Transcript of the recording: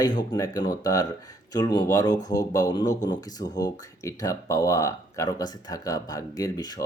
হোক না কেন, তার চুল মোবারক হোক বা অন্য কোনো কিছু হোক, এটা পাওয়া কারো কাছে থাকা ভাগ্যের বিষয়।